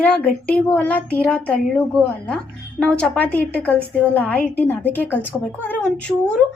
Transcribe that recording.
ತೀರಾ ಗಟ್ಟಿಗೂ ಅಲ್ಲ, ತೀರಾ ತೆಳ್ಳಗೂ ಅಲ್ಲ. ನಾವು ಚಪಾತಿ ಹಿಟ್ಟು ಕಲಿಸ್ತೀವಲ್ಲ, ಆ ಹಿಟ್ಟಿನ ಅದಕ್ಕೆ ಕಲಿಸ್ಕೋಬೇಕು. ಆದರೆ ಒಂಚೂರು.